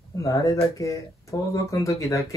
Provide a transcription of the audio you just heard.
ほなあれだけ、盗賊の時だけ。